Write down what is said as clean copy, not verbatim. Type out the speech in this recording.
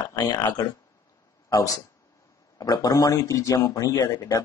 અહીંયા આગળ આવશે. આપણે પરમાણુ ત્રિજ્યામાં ભણી ગયા હતા કે.